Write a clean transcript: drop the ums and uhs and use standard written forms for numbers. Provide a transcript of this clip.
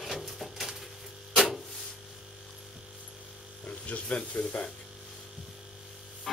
And just vent through the back.